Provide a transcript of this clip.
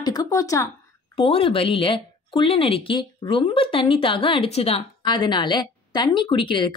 காட்டுக்கு போச்சான். போற வழியில குள்ளநரிக்கு ரொம்ப தண்ணி தாகம் அடிச்சுதான். அதனால தண்ணி குடிக்கிறதுக்கு.